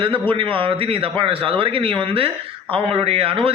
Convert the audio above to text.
பூர்ணிமாவை பற்றி நீ தப்பாக நினச்சிட்ட. அது வரைக்கும் நீ வந்து அவங்களுடைய அனுமதி.